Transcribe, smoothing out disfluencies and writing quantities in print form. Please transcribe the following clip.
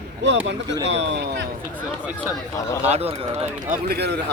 ഓ, പണ്ടത്തെ hard work. ആ പുള്ളിക്കാരൻ ഒരു.